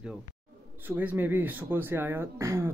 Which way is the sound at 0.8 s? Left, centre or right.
Right.